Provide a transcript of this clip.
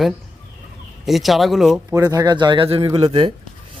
এই চারাগুলো পড়ে থাকা জায়গা জমিগুলোতে।